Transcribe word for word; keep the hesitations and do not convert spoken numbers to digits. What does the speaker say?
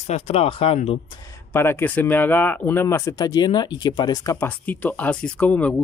Estás trabajando para que se me haga una maceta llena y que parezca pastito. Así es como me gusta.